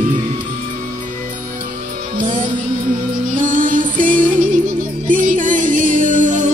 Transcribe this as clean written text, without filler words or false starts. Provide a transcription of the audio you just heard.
問那聲點解要？